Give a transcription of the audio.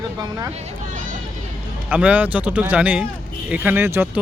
আমরা যতটুকু জানি এখানে যত